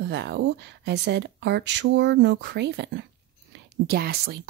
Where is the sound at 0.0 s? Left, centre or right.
Right.